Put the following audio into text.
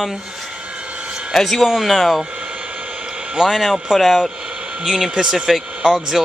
As you all know, Lionel put out Union Pacific Auxil.